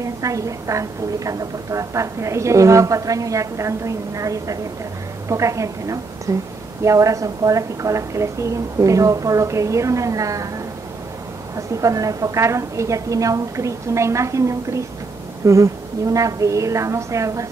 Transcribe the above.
Prensa y la están publicando por todas partes. Ella llevaba 4 años ya curando y nadie se había enterado, poca gente, ¿no? Sí. Y ahora son colas y colas que le siguen, pero por lo que vieron así cuando la enfocaron, ella tiene a un Cristo, una imagen de un Cristo y una vela, no sé, algo así.